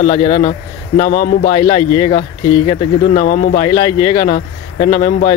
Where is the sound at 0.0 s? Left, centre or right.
Centre.